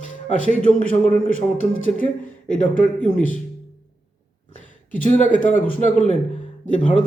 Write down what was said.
আর সেই জঙ্গি সংগঠনকে সমর্থন দিচ্ছেন কে? এই ডক্টর ইউনূস। কিছুদিন আগে তারা ঘোষণা করলেন যে ভারত।